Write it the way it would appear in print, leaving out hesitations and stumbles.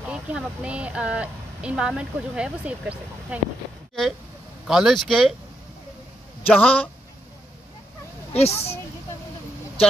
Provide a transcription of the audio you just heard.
कि हम अपने इन्वायरमेंट को जो है वो सेव कर सकते हैं। Thank you. College के जहां इस।